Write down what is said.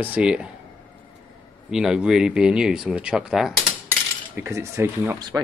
See it, you know, really being used. I'm going to chuck that because it's taking up space.